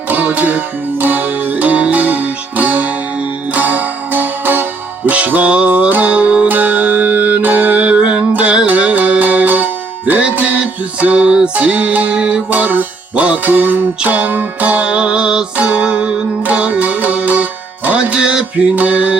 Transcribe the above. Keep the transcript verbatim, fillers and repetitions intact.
Acep ne iştir? Kışlanın önünde redif sesi var. Bakın çantasında acep ne.